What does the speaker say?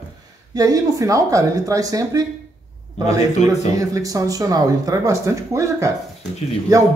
E aí, no final, cara, ele traz sempre para leitura aqui, reflexão adicional. Ele traz bastante coisa, cara. Bastante livro. E